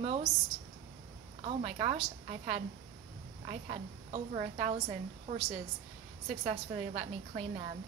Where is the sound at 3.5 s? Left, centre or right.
Right.